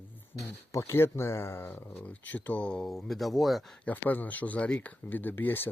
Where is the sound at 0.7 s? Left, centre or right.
Left.